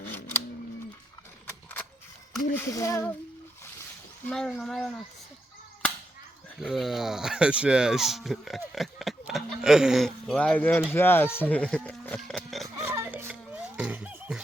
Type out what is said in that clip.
দূরে থেকে মারো। মারো না, মারো না। শেষ, রায়দের শেষ।